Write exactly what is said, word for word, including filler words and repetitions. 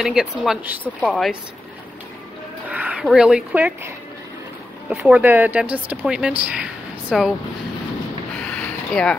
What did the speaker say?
And get some lunch supplies really quick before the dentist appointment. So yeah.